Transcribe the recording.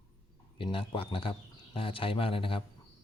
เป็นนางกวักนะครับ น่าใช้มากเลยนะครับ